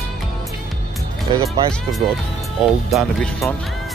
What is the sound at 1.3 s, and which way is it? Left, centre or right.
Speech, right.